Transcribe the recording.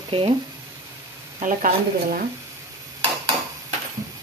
Okay, நல்லா கலந்துக்கிடலாம்.